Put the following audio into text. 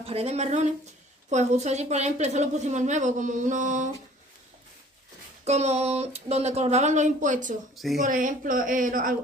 Paredes marrones, pues justo allí, por ejemplo, eso lo pusimos nuevo, como donde cobraban los impuestos. Sí. Por ejemplo,